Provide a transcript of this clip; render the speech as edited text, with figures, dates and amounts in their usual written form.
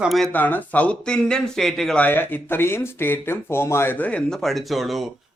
സമയത്താണ് south Indian സ്റ്റേറ്റുകളായ ഇത്രയും സ്റ്റേറ്റും form ആയത് എന്ന് പഠിച്ചോളൂ.